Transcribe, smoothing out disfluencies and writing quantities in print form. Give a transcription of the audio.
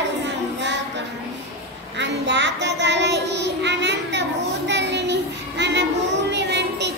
అందాక గల ఈ అనంత భూతల్లిని మన భూమి వంటి.